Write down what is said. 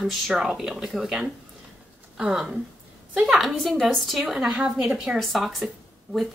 I'm sure I'll be able to go again. So yeah, I'm using those two, and I have made a pair of socks with